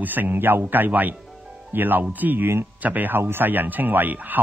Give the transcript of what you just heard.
承佑繼位，而劉知遠就被後世人稱為後。